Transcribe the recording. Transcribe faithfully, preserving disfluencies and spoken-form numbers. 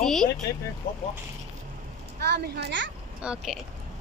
آه من هنا. Okay.